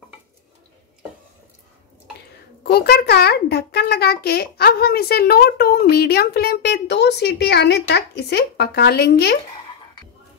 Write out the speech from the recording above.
Cooker का ढक्कन लगा के अब हम इसे लो to medium flame पे 2 सीटी आने तक इसे पका लेंगे।